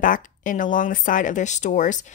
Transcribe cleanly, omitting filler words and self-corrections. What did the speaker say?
Back and along the side of their stores.